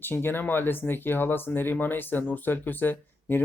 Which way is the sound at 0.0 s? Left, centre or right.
Left.